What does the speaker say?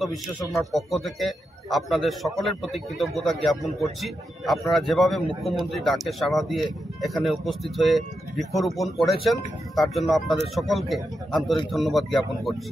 বিশ্ব শর্মার পক্ষ থেকে আপনাদের সকলের প্রতি কৃতজ্ঞতা জ্ঞাপন করছি। আপনারা যেভাবে মুখ্যমন্ত্রী ডাকে সাড়া দিয়ে এখানে উপস্থিত হয়ে বৃক্ষরোপণ করেছেন, তার জন্য আপনাদের সকলকে আন্তরিক ধন্যবাদ জ্ঞাপন করছি।